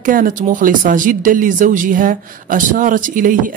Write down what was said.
كانت مخلصة جدا لزوجها، أشارت إليه.